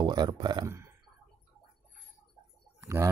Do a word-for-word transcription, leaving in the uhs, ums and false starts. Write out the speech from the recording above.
R P M. Dan